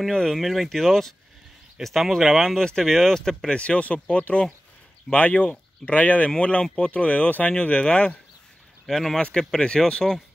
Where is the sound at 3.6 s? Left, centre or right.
Left.